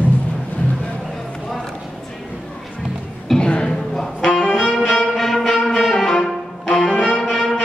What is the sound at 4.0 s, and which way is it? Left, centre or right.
Music, centre.